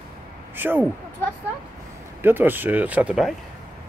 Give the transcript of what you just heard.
Zo. Wat was dat? Dat staat erbij.